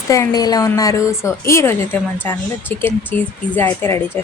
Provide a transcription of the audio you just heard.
నమస్తే అండి, ఎలా ఉన్నారు? సో ఈ రోజైతే మన ఛానల్లో chicken cheese pizza అయితే రెడీ.